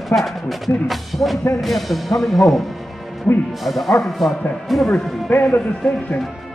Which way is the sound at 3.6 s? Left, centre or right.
Centre.